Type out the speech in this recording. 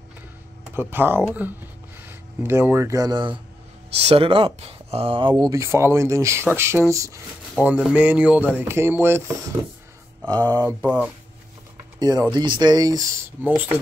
Put power. And then we're gonna set it up. I will be following the instructions on the manual that it came with. But you know, these days, most of